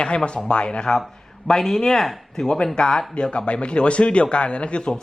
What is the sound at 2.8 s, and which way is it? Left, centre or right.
A man's voice, left.